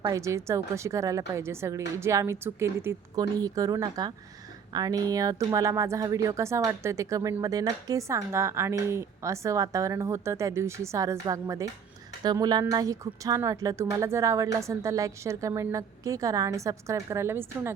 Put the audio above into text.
पाहिजे, चौकशी करायला पाहिजे सगळी. जी आम्ही चूक केली ती कोणीही करू नका. आणि तुम्हाला माझा हा व्हिडिओ कसा वाटतोय ते कमेंटमध्ये नक्की सांगा. आणि असं वातावरण होतं त्या दिवशी सारसबागमध्ये, तर मुलांनाही खूप छान वाटलं. तुम्हाला जर आवडलं असेल तर like, share, comment नक्की करा आणि सबस्क्राईब करायला विसरू नका.